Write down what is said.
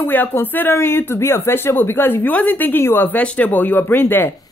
We are considering you to be a vegetable, because if you wasn't thinking you were a vegetable, you were brain dead.